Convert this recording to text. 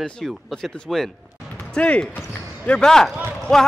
NSU. Let's get this win. T, you're back. What